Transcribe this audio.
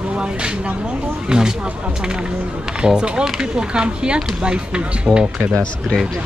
Lower Namuwongo, then we have Upper Namuwongo. Oh. So all people come here to buy food. Okay, that's great.